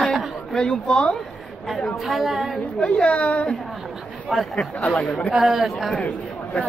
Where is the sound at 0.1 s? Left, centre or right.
Centre.